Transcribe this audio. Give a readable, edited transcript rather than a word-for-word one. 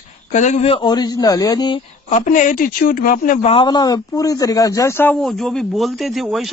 कहते कि वे ओरिजिनल यानी अपने एटीट्यूड में, अपने भावना में पूरी तरीका जैसा वो जो भी बोलते थे वैसा।